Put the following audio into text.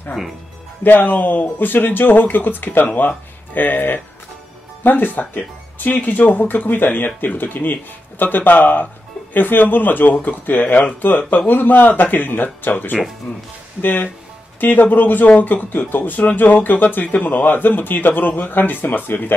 で、後ろに情報局つけたのは、何でしたっけ、地域情報局みたいにやっていくときに、例えば FM うるま情報局ってやると、やっぱりうるまだけになっちゃうでしょ。で、ティーダブログ情報局っていうと、後ろの情報局がついてるものは全部ティーダブログが管理してますよみたい。